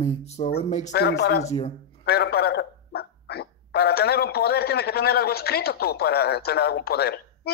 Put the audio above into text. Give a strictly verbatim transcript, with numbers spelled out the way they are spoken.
So it makes things Pero para, easier. Pero para, para tener un poder tienes que tener algo escrito tú para tener algún poder.